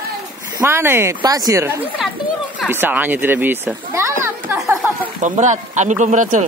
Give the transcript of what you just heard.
Mana ya? Pasir? Bisa turun, Kak. Bisa hanya tidak bisa. Dalam, Kak. Pemberat, ambil pemberat, Sul.